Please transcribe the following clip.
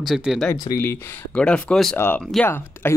ಸಿಗ್ತಿದೆ ಅಂತ. It's really good, of course. Yeah.